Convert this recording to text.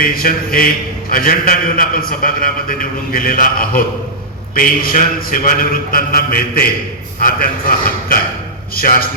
Pension हे agenda घेऊन आपण सभागृहामध्ये निवडून गेलेला आहोत. पेन्शन सेवानिवृत्तांना मिळते, हा त्यांचा हक्क आहे. शासन.